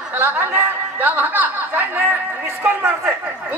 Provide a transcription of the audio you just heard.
चला। आणि जा भागा। जाईने मिस कॉल मारजे।